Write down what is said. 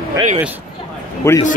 Anyways, what do you say?